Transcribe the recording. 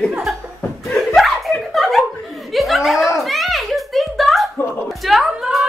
You got that bed, you ding dong! Jump!